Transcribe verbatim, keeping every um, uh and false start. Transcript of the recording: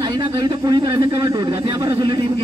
कहीं ना कहीं तो पूरी तरह से कमर टूट जाती है यहाँ पर रसोली टीम की।